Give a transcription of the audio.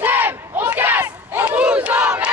On se casse, on vous emmerde.